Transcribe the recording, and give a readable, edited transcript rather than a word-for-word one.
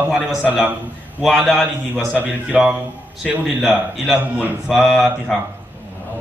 Alaihi wasallam wa ala alihi washabil kiram. Syai'ulillah ilahumul Fatihah.